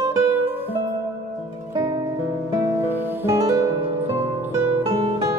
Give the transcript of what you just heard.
(no speech)